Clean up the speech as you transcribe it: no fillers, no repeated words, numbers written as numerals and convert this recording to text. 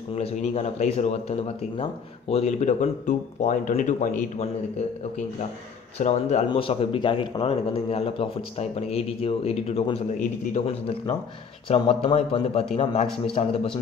வச்சுக்கோங்களேன். ஸோ இன்றைக்கான ப்ரைஸ் ஒரு ஒர்த் வந்து பார்த்தீங்கன்னா ஒரு LP token 2.22.81 இருக்குது, ஓகேங்களா? ஸோ நான் வந்து ஆல்மோஸ்ட் ஆஃப் எப்படி கேல்குலேட் பண்ணாலும் எனக்கு வந்து இங்கே நல்ல ப்ராஃபிட்ஸ் தான். இப்போ எனக்கு 82 டோக்கன்ஸ் வந்து 83 டோக்கன்ஸ் வந்துருக்குன்னா, ஸோ நான் மொத்தமாக இப்போ வந்து பார்த்தீங்கன்னா மேக்ஸிமைஸ்ட் 100%